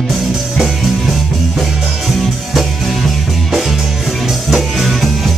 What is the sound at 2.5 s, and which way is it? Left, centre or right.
Music, centre.